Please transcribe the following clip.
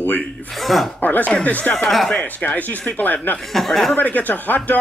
Leave. All right, let's get this stuff out fast, guys. These people have nothing. All right, everybody gets a hot dog.